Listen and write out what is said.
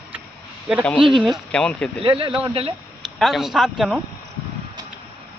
এটা কি জিনিস? কেমন খেতে? এত স্বাদ কেন?